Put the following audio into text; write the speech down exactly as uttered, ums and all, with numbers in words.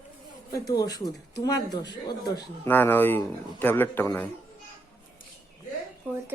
ওই তো ওষুধ, তোমার দোষ, ওর দোষ না। না না, ওই ট্যাবলেটটা মনে হয়।